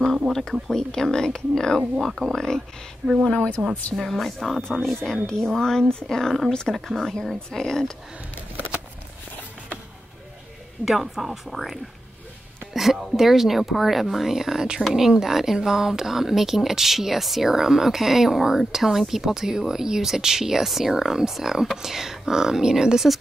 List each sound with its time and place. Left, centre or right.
0.3 s speech: centre
3.6 s a woman's voice: right
4.0 s speech: centre
10.9 s speech: centre